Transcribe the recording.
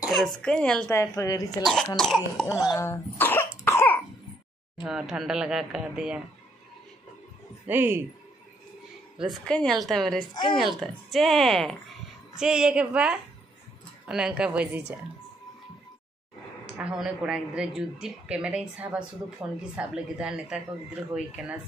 ᱨᱟᱹᱥᱠᱟᱹ ᱧᱮᱞ ᱛᱟᱭ ᱯᱮ ᱟᱹᱣᱨᱤ ᱪᱟᱞᱟᱜ ᱠᱷᱚᱱ ᱜᱮ ᱢᱟ। ᱦᱚᱸ ᱴᱷᱟᱱᱰᱟ ᱞᱟᱜᱟᱣ ᱠᱟᱫᱮᱭᱟ। ᱮᱭ ᱨᱟᱹᱥᱠᱟᱹ ᱧᱮᱞ ᱛᱟᱭ ᱢᱮ, ᱨᱟᱹᱥᱠᱟᱹ ᱧᱮᱞ ᱛᱟᱭ᱾ ᱪᱮᱫ ᱤᱭᱟᱹ ᱠᱮᱵᱟ ᱚᱱᱮ ᱚᱱᱠᱟ ᱵᱟᱹᱡᱤᱡᱟ। ᱟᱨᱦᱚᱸ ᱩᱱᱤ ᱠᱚᱲᱟ ᱜᱤᱫᱽᱨᱟᱹ ᱡᱩᱫᱤ ᱠᱮᱢᱮᱨᱟᱧ ᱥᱟᱵᱟ ᱥᱩᱫᱷᱩ ᱯᱷᱳᱱ ᱜᱮ ᱥᱟᱵ ᱞᱟᱹᱜᱤᱫ, ᱟᱨ ᱱᱮᱛᱟᱨ ᱠᱚ ᱜᱤᱫᱽᱨᱟᱹ ᱦᱩᱭ ᱠᱟᱱᱟ।